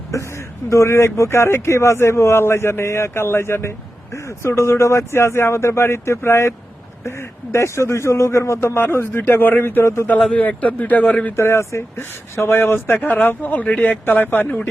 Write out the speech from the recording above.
ধরে রাখবো কারে, কে বাঁচাইবো আল্লাহ জানে, এক আল্লাহ জানে। ছোট ছোট বাচ্চা আছে আমাদের বাড়িতে, প্রায় 150-200 লোকের মতো মানুষ দুইটা ঘরের ভিতরে, দোতলা একটা দুইটা ঘরের ভিতরে আছে। সবাই অবস্থা খারাপ, অলরেডি একতলায় পানি উঠে।